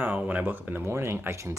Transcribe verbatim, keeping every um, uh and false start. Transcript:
Now, when I woke up in the morning, I can